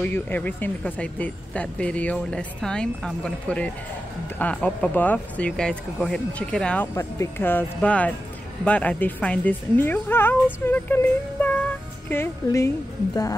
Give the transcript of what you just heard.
You everything because I did that video last time. I'm gonna put it up above so you guys could go ahead and check it out. But I did find this new house. Mira qué linda, qué linda.